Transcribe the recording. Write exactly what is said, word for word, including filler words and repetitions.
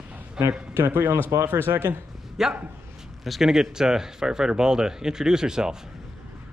Now, can I put you on the spot for a second? Yep. I'm just gonna get uh, Firefighter Ball to introduce herself.